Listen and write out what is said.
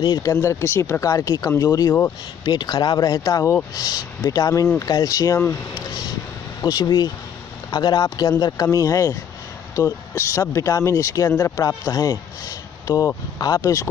शरीर के अंदर किसी प्रकार की कमजोरी हो, पेट खराब रहता हो, विटामिन, कैल्शियम कुछ भी अगर आपके अंदर कमी है तो सब विटामिन इसके अंदर प्राप्त हैं। तो आप इसको।